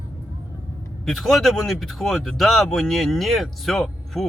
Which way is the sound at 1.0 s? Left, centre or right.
Centre.